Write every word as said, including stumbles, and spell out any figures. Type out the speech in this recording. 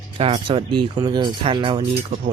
กราบสวัสดีคุณผู้ชมทุกท่านนะวันนี้กับผม